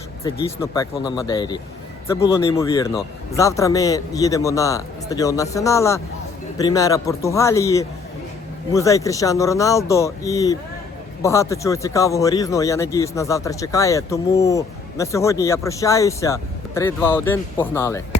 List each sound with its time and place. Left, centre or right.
0.3 s speech: centre